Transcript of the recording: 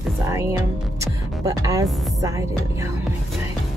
As I am, but I was excited, y'all. I'm excited.